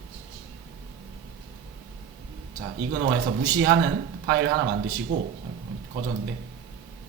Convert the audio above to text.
자, ignore해서 무시하는 파일 하나 만드시고, 꺼졌는데.